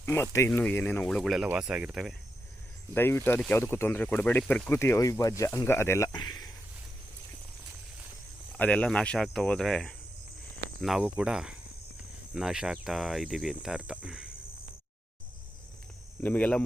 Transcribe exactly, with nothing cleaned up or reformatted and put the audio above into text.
ಮತ್ತು ಇನ್ನೂ ಏನೇನೋ ಹುಳುಗಳೆಲ್ಲ ವಾಸ ಆಗಿರ್ತವೆ. ದಯವಿಟ್ಟು ಅದಕ್ಕೆ ಯಾವುದಕ್ಕೂ ತೊಂದರೆ ಕೊಡಬೇಡಿ. ಪ್ರಕೃತಿಯ ಅವಿಭಾಜ್ಯ ಅಂಗ ಅದೆಲ್ಲ. ಅದೆಲ್ಲ ನಾಶ ಆಗ್ತಾ ಹೋದರೆ ನಾವು ಕೂಡ ನಾಶ ಆಗ್ತಾ ಇದ್ದೀವಿ ಅಂತ ಅರ್ಥ. ನಿಮಗೆಲ್ಲ.